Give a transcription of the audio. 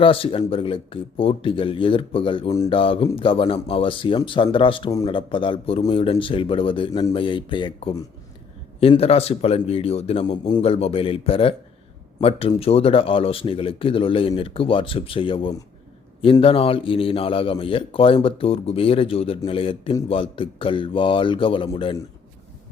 ராசி அன்பர்களுக்கு போட்டிகள், எதிர்ப்புகள் உண்டாகும். கவனம் அவசியம். சந்திராஷ்டமம் நடப்பதால் பொறுமையுடன் செயல்படுவது நன்மையை பயக்கும். இந்த ராசி பலன் வீடியோ தினமும் உங்கள் மொபைலில் பெற மற்றும் ஜோதிட ஆலோசனைகளுக்கு இதில் உள்ள எண்ணிற்கு வாட்ஸ்அப் செய்யவும். இந்த நாள் இனி நாளாக அமைய கோயம்புத்தூர் குபேர ஜோதிட நிலையத்தின் வாழ்த்துக்கள். வாழ்க வளமுடன்.